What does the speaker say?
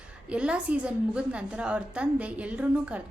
ಎಲ್ಲ ಸೀಸನ್ ಮುಗಿದ ನಂತರ ಅವ್ರ ತಂದೆ ಎಲ್ಲರನ್ನೂ ಕರೆದು.